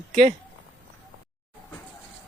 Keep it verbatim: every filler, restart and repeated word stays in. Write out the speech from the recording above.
के।